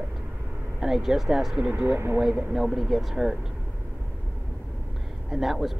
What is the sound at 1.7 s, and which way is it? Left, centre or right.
Speech, right.